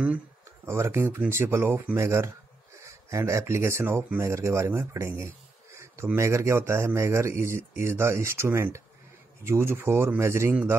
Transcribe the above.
Working principle of megger and application of megger के बारे में पढ़ेंगे। तो मेगर क्या होता है? Megger is the instrument use for measuring the